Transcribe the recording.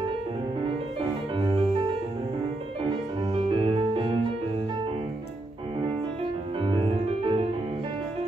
(no speech)